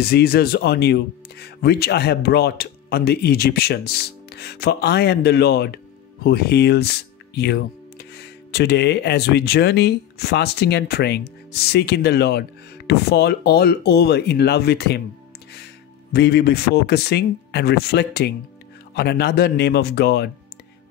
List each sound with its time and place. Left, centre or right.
0.0 s speech: left